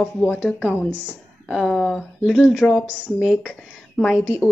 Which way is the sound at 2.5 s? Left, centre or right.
Centre.